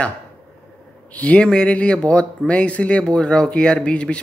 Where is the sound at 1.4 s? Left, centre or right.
Centre.